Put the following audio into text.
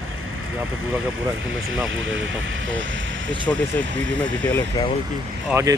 यहाँ पे पूरा का पूरा इन्फॉर्मेशन मैं आपको दे देता हूँ। तो इस छोटे से वीडियो में डिटेल है ट्रैवल की। आगे।